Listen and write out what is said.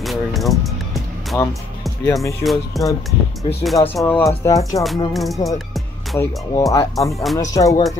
You already know. Yeah, make sure you like, subscribe. Basically, that's our last that job and everything like that. Like, well, I'm gonna start working.